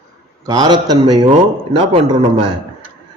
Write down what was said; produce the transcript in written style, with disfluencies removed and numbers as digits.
காரத்தன்மையும் என்ன பண்ணுறோம் நம்ம?